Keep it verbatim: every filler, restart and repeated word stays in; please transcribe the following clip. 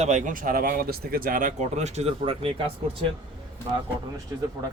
ভাইগণ, সারা বাংলাদেশ থেকে যারা কটন স্টিচের প্রোডাক্ট নিয়ে কাজ করছেন বা কটন স্টিচের প্রোডাক্ট।